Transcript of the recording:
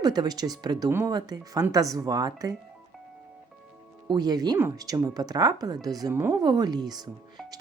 Любите ви щось придумувати, фантазувати? Уявімо, що ми потрапили до зимового лісу.